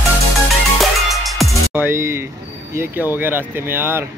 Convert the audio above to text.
भाई ये क्या हो गया रास्ते में यार।